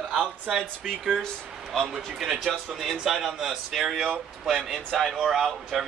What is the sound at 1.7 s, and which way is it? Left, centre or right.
A man's voice, centre.